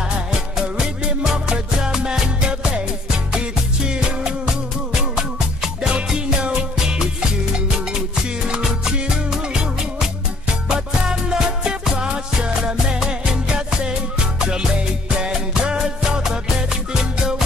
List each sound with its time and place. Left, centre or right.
0.7 s music: centre
8.6 s music: centre